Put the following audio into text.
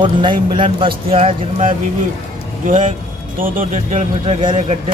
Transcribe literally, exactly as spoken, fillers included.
और नई मिलन बस्तियां हैं जिनमें अभी भी जो है दो दो डेढ़ डेढ़ मीटर गहरे गड्ढे।